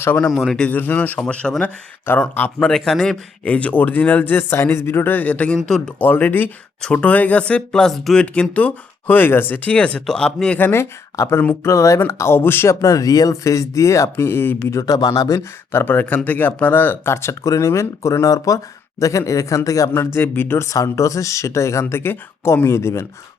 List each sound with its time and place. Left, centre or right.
0.3 s speech: centre
0.7 s speech: left
1.2 s a man's voice: centre
2.0 s speech: left
2.6 s speech: centre
5.5 s speech: centre
6.0 s a man's voice: left
10.6 s speech: left
12.8 s speech: left
14.7 s speech: left
15.4 s speech: left
17.4 s speech: left
20.1 s speech: left
20.7 s speech: left